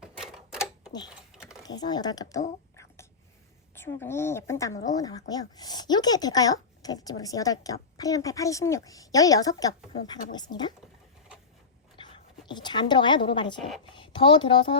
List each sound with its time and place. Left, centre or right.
0.0 s typewriter: centre
0.6 s a sound: centre
1.6 s speech: centre
11.9 s a sound: centre
13.6 s speech: centre
13.9 s a woman's voice: centre